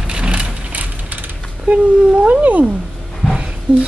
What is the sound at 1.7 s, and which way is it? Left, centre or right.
Cat, right.